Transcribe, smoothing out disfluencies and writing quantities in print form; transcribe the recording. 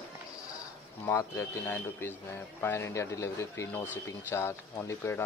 मात्र 89 rupees में। Pan India delivery free, no shipping charge, only paid.